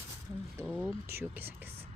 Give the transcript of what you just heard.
너무 귀엽게 생겼어.